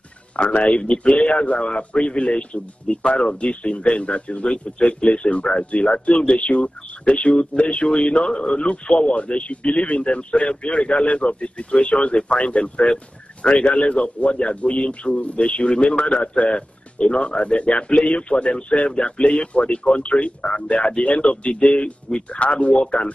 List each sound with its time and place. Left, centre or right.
0.3 s speech: left
8.2 s speech: left
13.4 s speech: centre
13.9 s speech: left
16.0 s speech: left
16.4 s speech: left